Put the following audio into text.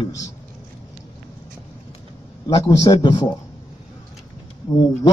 Like we said before, we